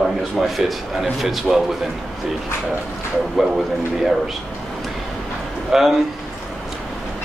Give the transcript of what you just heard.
Is my fit, and it fits well within the errors.